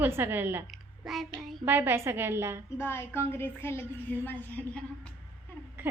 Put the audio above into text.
बोल सगळ्यांना. Bye bye. Bye bye सगळ्यांना. बाय. काँग्रेस खायला दिली माझ्याला.